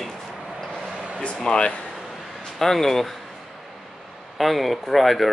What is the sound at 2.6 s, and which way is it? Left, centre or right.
Speech, centre.